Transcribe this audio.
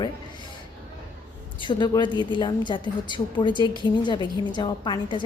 সুন্দর করে দিয়ে দিলাম, যাতে হচ্ছে উপরে যে ঘেমে যাবে, ঘেমে যাওয়া পানিটা।